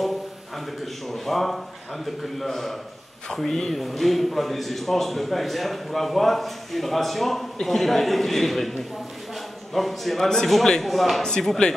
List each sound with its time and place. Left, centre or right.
1.0 s a man's voice: centre